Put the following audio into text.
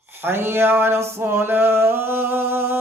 حي على الصلاة.